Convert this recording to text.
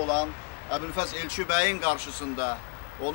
Olan Əbülfəz Elçibəyin qarşısında.